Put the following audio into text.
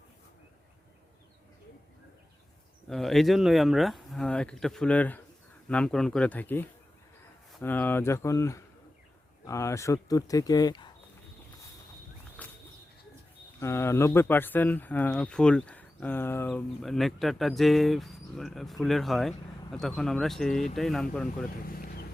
এই জন্যই আমরা এক একটা ফুলের নামকরণ করে থাকি। যখন 70 থেকে 90% ফুল নেকটারটা যে ফুলের হয়, তখন আমরা সেইটাই নামকরণ করে থাকি।